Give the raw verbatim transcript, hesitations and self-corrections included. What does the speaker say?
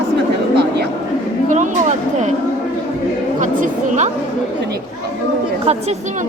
쓰면 되는 거 아니야? 그런 거 같아. 같이 쓰나? 그니까. 같이 쓰면.